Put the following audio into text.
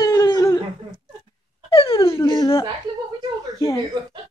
Exactly what we told her to do.